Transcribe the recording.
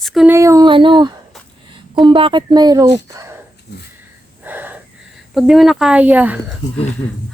Ko na yung ano, kung bakit may rope. Pag di mo na kaya.